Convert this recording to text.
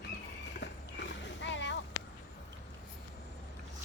ได้แล้ว